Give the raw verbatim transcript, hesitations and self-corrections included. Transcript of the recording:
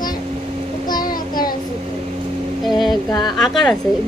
আকার আছে। আকার আছে।